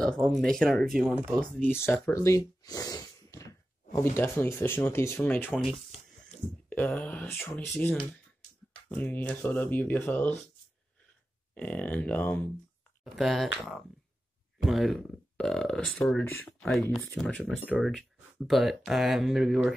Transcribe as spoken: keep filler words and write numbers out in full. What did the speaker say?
Stuff. I'll be making a review on both of these separately. I'll be definitely fishing with these for my twenty, uh, twenty season in the F L W V F Ls. And, um, that, um, my, uh, storage, I use too much of my storage, but I'm gonna be working.